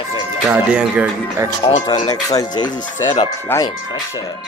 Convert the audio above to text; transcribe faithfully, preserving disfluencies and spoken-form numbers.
Goddamn girl, you extra. On to the next, like Jay-Z said, applying pressure.